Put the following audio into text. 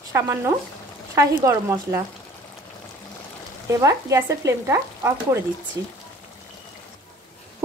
সামান্য শাহি গরম মশলা। এবার গ্যাসের ফ্লেমটা অফ করে দিচ্ছি।